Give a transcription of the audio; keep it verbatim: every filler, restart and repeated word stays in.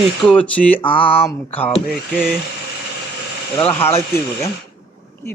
কচি আম খাবে কে? এটা হারাইতে হইব কেন? কি?